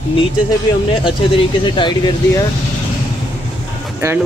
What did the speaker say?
नीचे से भी हमने अच्छे तरीके से टाइट कर दिया। एंड।